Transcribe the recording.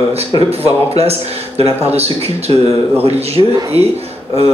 le pouvoir en place de la part de ce culte religieux et